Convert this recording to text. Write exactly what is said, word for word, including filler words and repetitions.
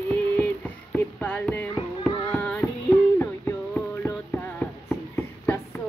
Ipalnemohuani noyolotatsin.